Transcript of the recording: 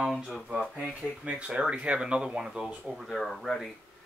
Of pancake mix. I already have another one of those over there already.